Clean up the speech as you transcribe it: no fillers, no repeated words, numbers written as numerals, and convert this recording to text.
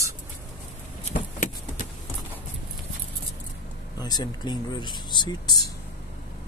Nice and clean rear seats.